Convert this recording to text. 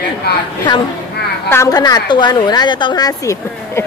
ทำตามขนาดตัวหนูน่าจะต้อง50